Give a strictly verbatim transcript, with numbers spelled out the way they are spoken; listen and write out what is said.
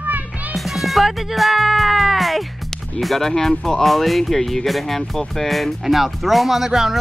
Fourth of July! You got a handful, Ollie. Here, you get a handful, Finn. And now throw them on the ground.